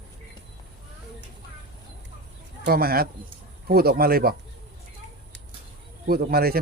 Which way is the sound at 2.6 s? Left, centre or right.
Right.